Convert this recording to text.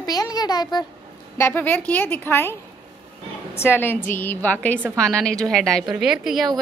पहन लिया diaper, diaper where किए, दिखाएं। चलें जी, वाकई सफाना ने जो है डायपर वेयर किया हुआ।